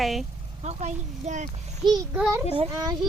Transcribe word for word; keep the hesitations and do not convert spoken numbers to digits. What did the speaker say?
काय? हो का, ही ही घर अं, ही.